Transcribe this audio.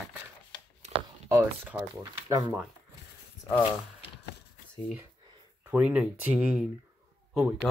Oh, it's cardboard. Never mind. See, 2019. Oh my god.